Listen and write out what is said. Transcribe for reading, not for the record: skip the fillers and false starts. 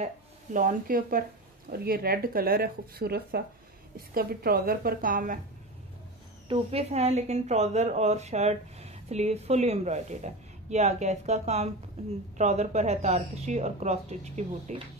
Lawn के ऊपर और ये रेड कलर है खूबसूरत सा। इसका भी ट्राउज़र पर काम है। टू पीस है लेकिन ट्राउज़र और shirt sleeve fully embroidered है। ये आ गया इसका काम, ट्राउज़र पर है तारकशी और क्रॉस स्टिच की बूटी।